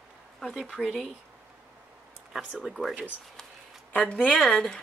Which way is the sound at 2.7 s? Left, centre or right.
Centre.